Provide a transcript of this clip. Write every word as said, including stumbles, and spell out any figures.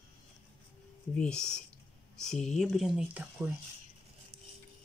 Весь серебряный такой.